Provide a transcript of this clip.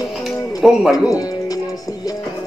Pong Malu.